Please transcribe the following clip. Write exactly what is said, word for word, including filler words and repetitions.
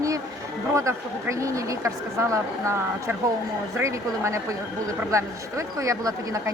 В Бродах в Україні лікар сказала на черговому зриві, коли в мене були проблеми з щитовидкою, я була тоді на.